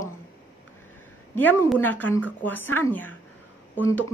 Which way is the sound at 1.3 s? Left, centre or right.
Centre.